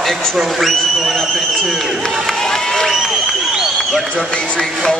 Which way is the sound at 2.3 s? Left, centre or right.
Centre.